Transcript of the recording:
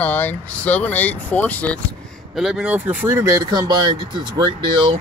7846 and let me know if you're free today to come by and get this great deal.